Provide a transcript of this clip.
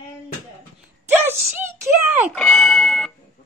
De chic.